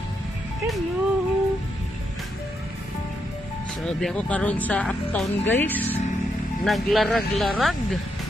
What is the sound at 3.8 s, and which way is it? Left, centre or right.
Speech, centre.